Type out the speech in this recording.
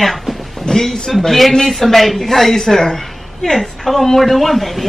Give you some babies. Give me some babies. How you sound? Yes, I want more than one baby.